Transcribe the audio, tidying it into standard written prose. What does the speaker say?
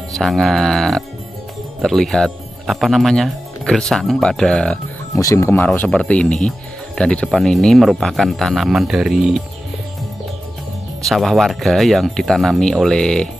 Sangat terlihat gersang pada musim kemarau seperti ini. Dan di depan ini merupakan tanaman dari sawah warga yang ditanami oleh